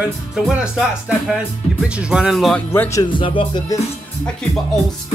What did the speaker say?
So when I start stepping, your bitches running like Gretchens. I rock this, I keep it old school.